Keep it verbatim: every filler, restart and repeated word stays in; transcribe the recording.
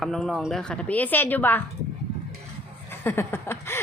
กับน้องๆเด้อค่ะถ้าพี่เอเซอยู่บ่